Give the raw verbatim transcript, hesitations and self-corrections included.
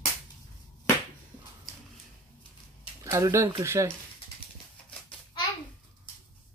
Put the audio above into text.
Are you done, Krishay? And.